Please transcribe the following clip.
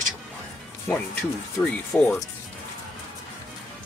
1, 2, 3, 4.